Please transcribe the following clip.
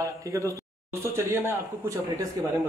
ठीक है दोस्तों चलिए मैं आपको कुछ अपरेटस के बारे में।